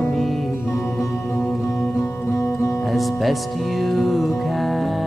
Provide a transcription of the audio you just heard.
Me as best you can.